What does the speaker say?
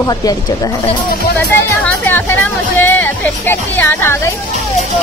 बहुत प्यारी जगह है। पता है यहाँ पे आकर ना मुझे बिश्केक की याद आ गई।